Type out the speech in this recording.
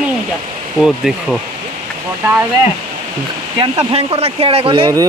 वो देखो। କେନ୍ତା ଭୟଙ୍କର ଲାଗছে ଆଡ଼େ ଗଲେ। अरे।